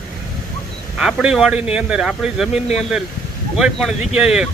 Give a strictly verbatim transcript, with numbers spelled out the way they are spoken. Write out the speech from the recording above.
આપણી વાડીની અંદર, આપણી જમીનની અંદર કોઈ પણ જગ્યાએ.